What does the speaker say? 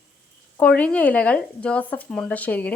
കൊഴിഞ്ഞ ഇലകൾ ജോസഫ് മുണ്ടശ്ശേരിയുടെ.